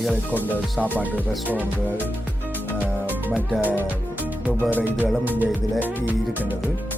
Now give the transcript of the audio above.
கொண்ட சாப்பாட்டு ரெஸ்டாரண்ட்டுகள், மற்ற வெவ்வேறு இதுகளும் இங்கே இதில் இருக்கின்றது.